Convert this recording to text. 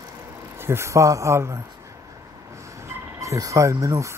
Che fa il menù.